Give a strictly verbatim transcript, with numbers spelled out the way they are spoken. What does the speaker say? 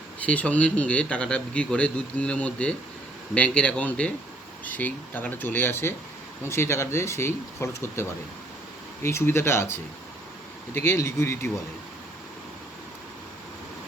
সে সঙ্গে সঙ্গে টাকাটা বিক্রি করে দু তিন দিনের মধ্যে ব্যাংকের অ্যাকাউন্টে সেই টাকাটা চলে আসে এবং সেই টাকাটা দিয়ে সেই খরচ করতে পারে। এই সুবিধাটা আছে, এটাকে লিকুইডিটি বলে।